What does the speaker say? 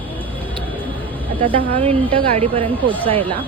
आता 10 मिनटं गाडीपर्यंत पोचायला.